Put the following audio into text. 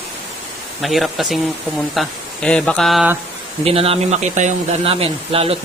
Mahirap kasing pumunta. Eh baka hindi na namin makita yung daan namin, lalo't